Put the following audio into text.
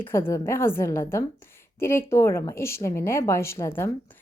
Yıkadım ve hazırladım. Direkt doğrama işlemine başladım.